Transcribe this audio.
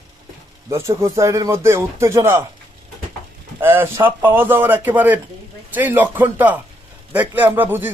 দর্শক, হোসাইনের মধ্যে উত্তেজনা, সাপ পাওয়া যাওয়ার একেবারে যেই লক্ষণটা দেখলে আমরা বুঝি।